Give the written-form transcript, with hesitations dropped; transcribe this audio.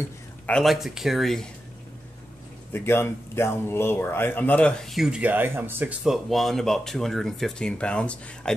I like to carry the gun down lower. I'm not a huge guy. I'm 6'1", about 215 pounds. I